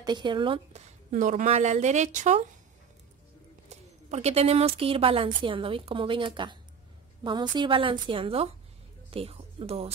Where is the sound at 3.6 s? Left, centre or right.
Right.